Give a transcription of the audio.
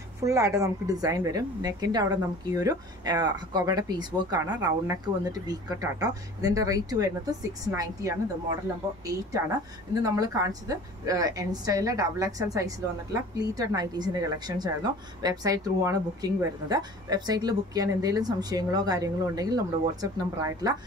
ഫുള്ളായിട്ട് നമുക്ക് ഡിസൈൻ വരും. നെക്കിന്റെ അവിടെ നമുക്ക് ഈ ഒരു ഹക്കോബയുടെ പീസ് വർക്കാണ്. റൗണ്ട് നെക്ക് വന്നിട്ട് വീ കട്ടാട്ടോ. ഇതിന്റെ റേറ്റ് വരുന്നത് 690 ആണ്. ഇത് മോഡൽ നമ്പർ 8 ആണ്. ഇന്ന് നമ്മൾ കാണിച്ചത് എൻ സ്റ്റൈലിലെ XXL സൈസിൽ വന്നിട്ടുള്ള പ്ലീറ്റഡ് നൈറ്റീസിന്റെ കളക്ഷൻസ് ആയിരുന്നു. വെബ്സൈറ്റ് ത്രൂ ആണ് ബുക്കിംഗ് വരുന്നത്. വെബ്സൈറ്റിൽ ബുക്ക് ചെയ്യാൻ എന്തെങ്കിലും സംശയങ്ങളോ കാര്യങ്ങളോ ഉണ്ടെങ്കിൽ നമ്മുടെ വാട്സപ്പ് നമ്പർ ആയിട്ടുള്ള